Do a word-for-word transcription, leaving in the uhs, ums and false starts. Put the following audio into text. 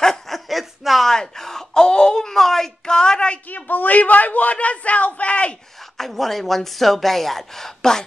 It's not. Oh my God, I can't believe I won a selfie. I wanted one so bad. But